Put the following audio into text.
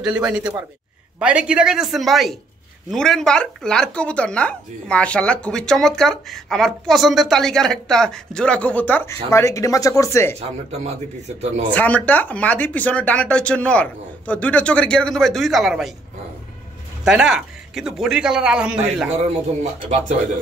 Delivery নিতে পারবে। বাইরে কি দেখা যাচ্ছেন ভাই? নুরেনবার্গ লার্ক কবুতর না? মাশাআল্লাহ, খুবই চমৎকার, আমার পছন্দের তালিকার একটা জোড়া কবুতর। বাইরে কি বাচ্চা করছে? সামনেরটা মাদি, পিছেরটা নর। সামনেরটা মাদি, পিছনের ডানেরটা হচ্ছে নর। তো দুইটা চোখের গিয়ার কিন্তু ভাই দুই কালার ভাই, তাই না? কিন্তু বডির কালার আলহামদুলিল্লাহ নরের মতন বাচ্চা হয়ে যাবে।